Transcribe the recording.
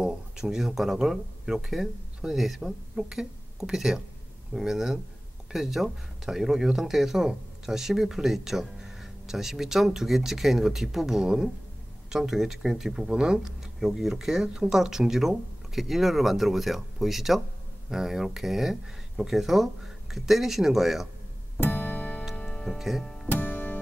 중지 손가락을 이렇게 손이 돼 있으면 이렇게 굽히세요. 그러면은 굽혀지죠? 자, 이 상태에서 자, 12플랫 있죠? 자, 12점 두 개 찍혀 있는 거 뒷부분, 점 두 개 찍혀 있는 뒷부분은 여기 이렇게 손가락 중지로 이렇게 일렬을 만들어 보세요. 보이시죠? 네, 이렇게 해서 이렇게 때리시는 거예요. 이렇게.